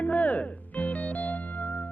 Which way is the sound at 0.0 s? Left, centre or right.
Left.